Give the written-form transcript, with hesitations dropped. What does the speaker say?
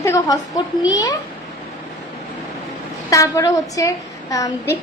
থেকে হটস্পট নিয়ে তারপরে হচ্ছে।